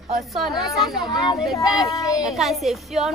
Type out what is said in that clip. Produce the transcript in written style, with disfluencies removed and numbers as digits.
Ɔsɔɔ ne nsa na ɔde no bɛduru ɛka sɛ fie.